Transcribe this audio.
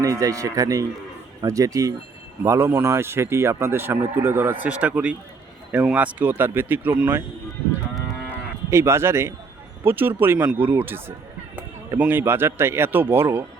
যাই সেখানেই যেটি ভালো মনে হয় সেটি আপনাদের সামনে তুলে ধরার চেষ্টা করি এবং আজকেও তার ব্যতিক্রম নয়। এই বাজারে প্রচুর পরিমাণ গরু উঠেছে এবং এই বাজারটা এত বড়।